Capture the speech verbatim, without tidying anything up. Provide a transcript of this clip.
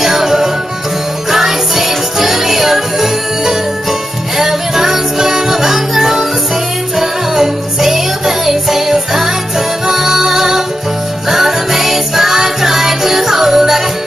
Over. Crying seems to be your good. Every night's when I wander on the street alone, see your face since night time. But I makes my try to hold back.